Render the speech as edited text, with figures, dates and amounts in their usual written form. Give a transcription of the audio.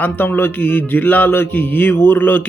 ప్రాంతంలోకి, ఈ జిల్లాలోకి, ఈ ఊరిలోకి.